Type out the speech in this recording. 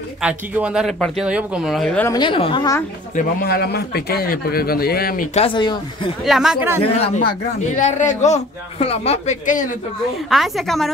Aquí que voy a andar repartiendo yo, como los ayudó en la mañana, ¿va? Ajá. Le vamos a la más pequeña, porque cuando lleguen a mi casa, digo, la más grande. La más grande. Y la regó. La más pequeña le tocó. Ah, ese camarón.